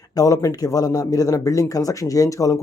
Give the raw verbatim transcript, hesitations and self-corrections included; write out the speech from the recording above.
డెవలప్మెంట్కి ఇవ్వాలన్నా, మీరు ఏదైనా బిల్డింగ్ కన్స్ట్రక్షన్ చేయించుకోవాలనుకుంటే.